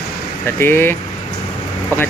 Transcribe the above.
Jadi.